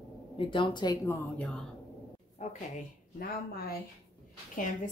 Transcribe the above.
It don't take long, y'all. Okay, now my canvas.